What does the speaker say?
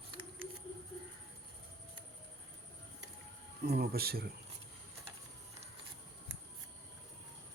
Mubashir.